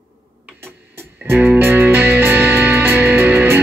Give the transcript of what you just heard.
(no speech)